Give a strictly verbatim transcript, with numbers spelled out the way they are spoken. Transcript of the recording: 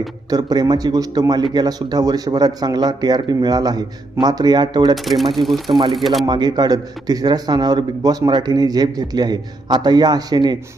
तर प्रेमाची गोष्ट मालिकेला सुद्धा वर्षभरात चांगला T R P मिळाला आहे. मात्र या आठवड्यात प्रेमाची गोष्ट मालिकेला मागे काढत तिसऱ्या स्थानावर बिग बॉस मराठीने झेप घेतली आहे. आता या आशेने.